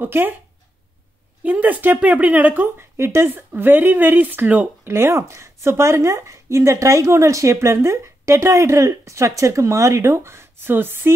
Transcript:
Okay, இந்த step எப்படி நடக்கும்? It is very very slow இல்லையா? ஸோ பாருங்க, இந்த ட்ரைகோனல் ஷேப்லேருந்து டெட்ராஹைட்ரல் ஸ்ட்ரக்சருக்கு மாறிடும். So C.